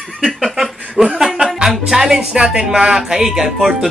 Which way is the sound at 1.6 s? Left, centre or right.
Centre.